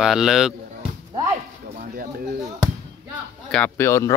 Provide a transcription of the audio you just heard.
បាទលើក កាប់ពីអូន។